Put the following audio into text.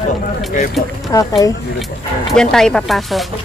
Okay po. Okay. Diyan tayo papasok.